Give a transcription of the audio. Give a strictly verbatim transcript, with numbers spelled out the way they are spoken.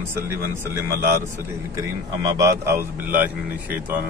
सल्ली व सल्लिम अला रसूलिल करीम, अम्मा बाद, आउज़ु बिल्लाहि मिनश शैतानिर।